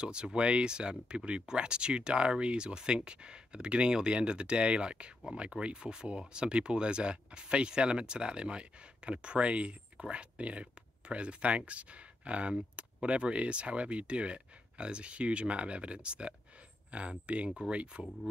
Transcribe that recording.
Sorts of ways. People do gratitude diaries or think at the beginning or the end of the day, like, what am I grateful for? Some people, there's a faith element to that. They might kind of pray, prayers of thanks. Whatever it is, however you do it, there's a huge amount of evidence that being grateful.